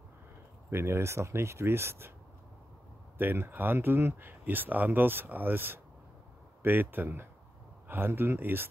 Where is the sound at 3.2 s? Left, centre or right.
Right.